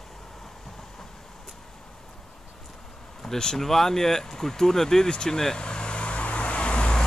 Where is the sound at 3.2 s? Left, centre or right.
Centre.